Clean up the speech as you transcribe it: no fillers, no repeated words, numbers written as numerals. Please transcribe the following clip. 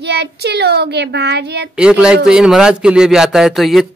ये अच्छे लोग हैं भारत। एक लाइक तो इन महाराज के लिए भी आता है। तो ये।